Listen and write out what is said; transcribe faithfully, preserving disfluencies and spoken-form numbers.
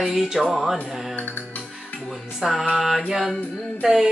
Cho nàng buồn xa nhân thế.